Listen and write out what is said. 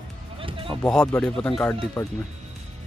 और बहुत बढ़िया पतंग काट दी पट में।